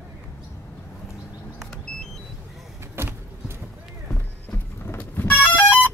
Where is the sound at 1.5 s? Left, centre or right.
Centre.